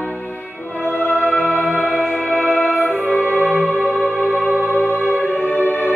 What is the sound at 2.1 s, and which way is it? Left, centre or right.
Music, left.